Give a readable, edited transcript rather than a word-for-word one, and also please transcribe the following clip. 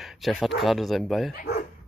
Jeff hat gerade seinen Ball.